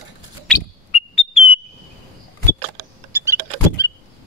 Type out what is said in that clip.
(no speech)